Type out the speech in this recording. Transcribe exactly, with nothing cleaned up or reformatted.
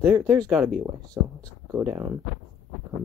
There, there's gotta be a way. So let's go down, come